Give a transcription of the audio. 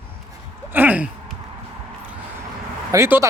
อันนี้ตัวตัด